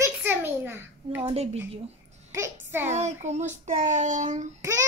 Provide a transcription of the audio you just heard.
Picture, Mina. No, on the video. Picture. Hi, kumusta?